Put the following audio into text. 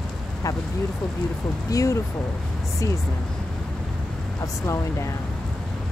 Have a beautiful, beautiful, beautiful season of slowing down.